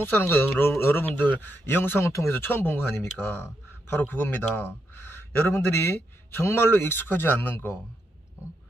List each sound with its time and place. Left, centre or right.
0.0 s a man's voice: left
2.0 s speech: left
2.3 s a man's voice: left
4.5 s speech: centre
4.9 s a man's voice: left